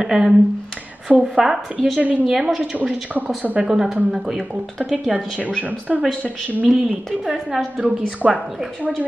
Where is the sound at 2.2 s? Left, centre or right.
Centre.